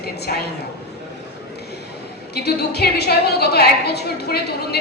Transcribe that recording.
চাই না। কিন্তু দুঃখের বিষয় হলো, গত এক বছর ধরে তরুণদের